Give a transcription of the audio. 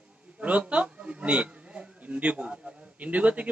মূলত নীল, Indigo. Indigo থেকে।